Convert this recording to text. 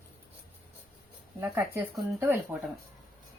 ఇలా కట్ చేసుకుంటూ వెళ్ళిపోవటమే.